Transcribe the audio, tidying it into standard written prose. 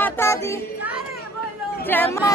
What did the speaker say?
माता दी, जय।